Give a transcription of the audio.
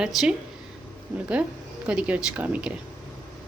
அரைச்சி உங்களுக்கு கொதிக்க வச்சு காமிக்கிறேன்.